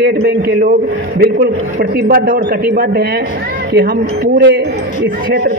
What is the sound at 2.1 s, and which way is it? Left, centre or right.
Speech, right.